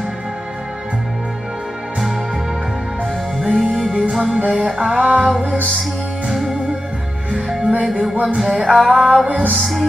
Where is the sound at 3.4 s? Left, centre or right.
Centre.